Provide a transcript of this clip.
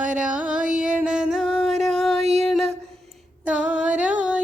Narayana Narayana Narayana.